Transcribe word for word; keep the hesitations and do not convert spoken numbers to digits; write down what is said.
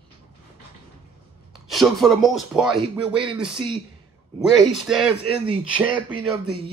Suge, for the most part, he, we're waiting to see where he stands in the champion of the